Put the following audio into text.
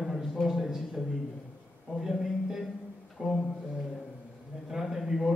Una risposta ai cittadini. Ovviamente con l'entrata in vigore.